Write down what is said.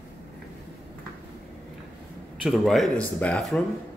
To the right is the bathroom.